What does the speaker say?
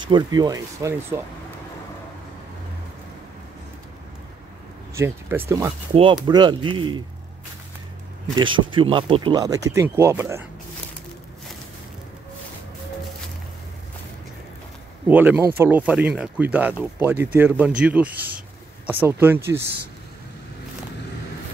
Escorpiões, olhem só. Gente, parece que tem uma cobra ali. Deixa eu filmar pro outro lado. Aqui tem cobra. O alemão falou: Farina, cuidado, pode ter bandidos, assaltantes.